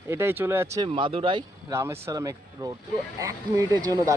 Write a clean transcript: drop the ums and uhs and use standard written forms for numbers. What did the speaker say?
এটাই চলে যাচ্ছে মাদুরাই রামেশ্বরম রোড। পুরো 1 মিনিটের জন্য।